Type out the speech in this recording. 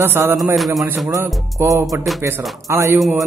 சாதாரணமாக இருக்கிற மனுஷன் கூட கோவப்பட்டு பேசுகிறான். ஆனால் இவங்க.